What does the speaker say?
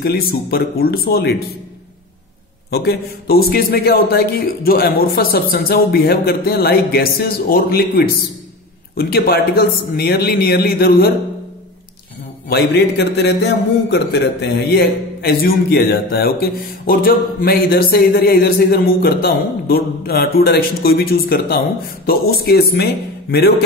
Super cooled solids. Okay, तो उस case में क्या होता है कि जो एमोर्फस सब्सटेंस है वो बिहेव करते हैं लाइक गैसेस और लिक्विड्स। उनके पार्टिकल्स नियरली इधर उधर वाइब्रेट करते रहते हैं, मूव करते रहते हैं, ये एज्यूम किया जाता है। ओके, और जब मैं इधर से इधर या इधर से इधर मूव करता हूं, दो टू डायरेक्शन कोई भी चूज करता हूं, तो उस केस में मेरे को